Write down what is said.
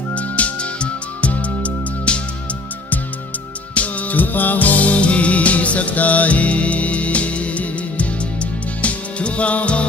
Thupha hong hisak ta in. Thupha hong